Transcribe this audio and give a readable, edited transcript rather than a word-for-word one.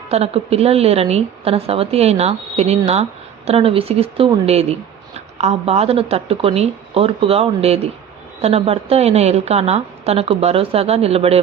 తనకు పిల్లలు లేరని తన సవతి అయిన పెనిన్నా తనను విసిగిస్తూ ఉండేది. ఆ బాధను తట్టుకొని ఓర్పుగా ఉండేది. తన భర్త అయిన ఎల్కానా తనకు భరోసాగా నిలబడే.